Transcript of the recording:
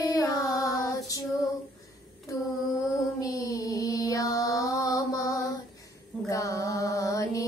আছো তুমি আমার গানে।